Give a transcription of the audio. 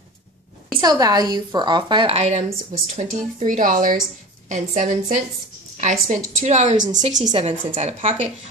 Retail value for all 5 items was $23.07. I spent $2.67 out of pocket.